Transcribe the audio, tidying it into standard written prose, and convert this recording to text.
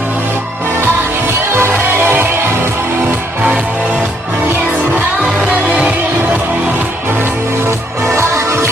Are you ready? Yes, I'm ready.